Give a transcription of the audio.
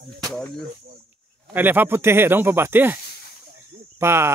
Vai levar pro terreirão pra bater? Pra